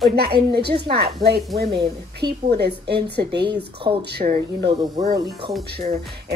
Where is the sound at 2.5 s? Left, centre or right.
Right.